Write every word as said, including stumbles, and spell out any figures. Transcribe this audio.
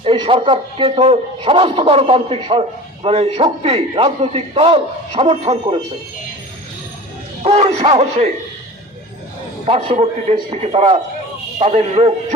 এই সরকারকে তো সমস্ত গণতান্ত্রিক মানে শক্তি, রাজনৈতিক দল সমর্থন করেছে। কোন সাহসে পার্শ্ববর্তী দেশ থেকে তারা তাদের লোক?